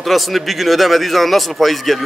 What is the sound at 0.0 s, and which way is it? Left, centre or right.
A man's voice, centre.